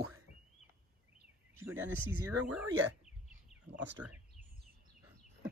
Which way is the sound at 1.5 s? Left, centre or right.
Centre.